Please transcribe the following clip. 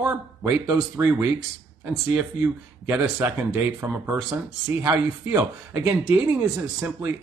Or wait those 3 weeks and see if you get a second date from a person. See how you feel. Again, dating isn't simply